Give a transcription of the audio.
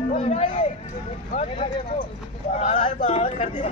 बाळ कर दिया.